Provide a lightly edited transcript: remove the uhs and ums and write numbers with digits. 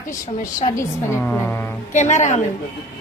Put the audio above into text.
কি সমস্যা, ডিসপ্লে নাই, ক্যামেরা নাই।